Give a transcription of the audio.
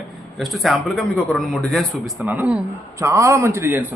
Just sample గా మీకు ఒక రెండు మూడు డిజైన్స్ చూపిస్తున్నాను. చాలా మంచి డిజైన్స్.